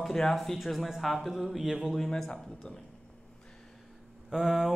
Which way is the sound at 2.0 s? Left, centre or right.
Centre.